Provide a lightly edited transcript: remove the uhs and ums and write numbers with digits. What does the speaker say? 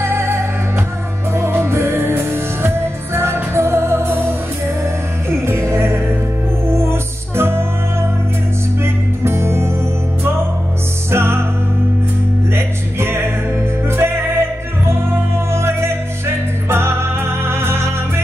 Pomyśleć za dwoje. Nie ustoję zbyt długo sam, lecz wiem, we dwoje przetrwamy.